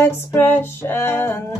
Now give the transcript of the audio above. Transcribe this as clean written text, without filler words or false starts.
Expression.